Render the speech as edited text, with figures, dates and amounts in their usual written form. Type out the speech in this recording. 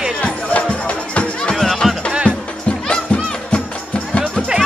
Você lembra da Amanda? É. Eu não tenho.